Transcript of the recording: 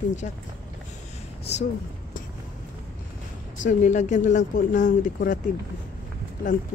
Jack. So nilagyan na lang po ng decorative plant po.